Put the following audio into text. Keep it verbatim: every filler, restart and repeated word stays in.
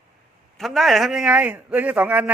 ทำได้เหรอทำยังไงเรื่องแค่สองอันนะ